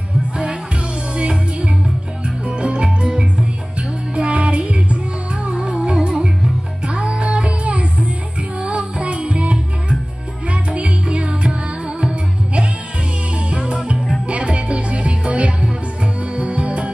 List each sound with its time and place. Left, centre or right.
1.1 s music: right
12.0 s music: right